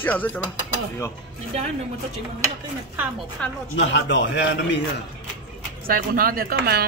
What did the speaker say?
Nó hạt đỏ hay nó mì ha. Sai của nó thì có mà.